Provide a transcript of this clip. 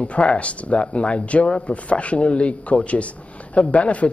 Impressed that Nigeria Professional League coaches have benefited.